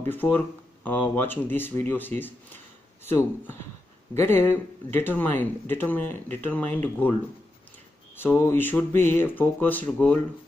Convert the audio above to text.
Before watching these videos is, so get a determined goal. So it should be a focused goal.